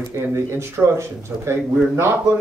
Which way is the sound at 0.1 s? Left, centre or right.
Right.